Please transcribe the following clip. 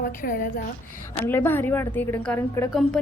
खेळायला जा आणि लय भारी वाटते इकडं, कारण इकडं कंपनी.